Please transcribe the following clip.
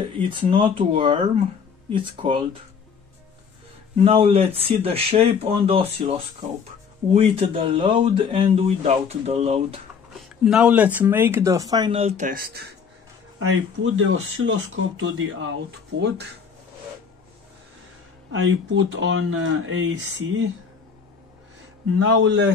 It's not warm, it's cold. Now let's see the shape on the oscilloscope, with the load and without the load. Now let's make the final test. I put the oscilloscope to the output. I put on AC. Now